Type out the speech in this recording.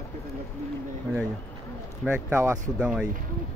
Olha aí, como é que tá o açudão aí.